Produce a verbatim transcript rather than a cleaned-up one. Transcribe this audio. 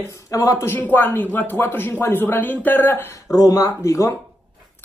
Abbiamo fatto cinque anni, quattro cinque anni sopra l'Inter, Roma, dico.